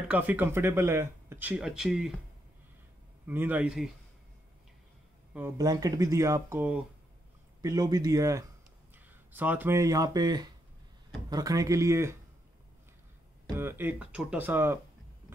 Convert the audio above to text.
काफ़ी कंफर्टेबल है, अच्छी अच्छी नींद आई थी। ब्लैंकेट भी दिया आपको, पिल्लो भी दिया है, साथ में यहाँ पे रखने के लिए एक छोटा सा।